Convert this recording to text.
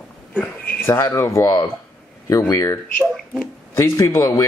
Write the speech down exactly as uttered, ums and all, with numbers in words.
Say hi to the vlog. You're weird. These people are weird.